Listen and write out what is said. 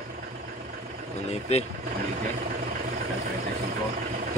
180. 180. 35.